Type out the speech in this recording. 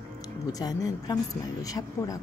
모자는 프랑스 말로 chapeau라고.